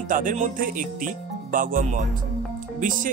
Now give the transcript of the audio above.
তাদের মধ্যে একটি বাগুয়া মথ। বিশ্বে।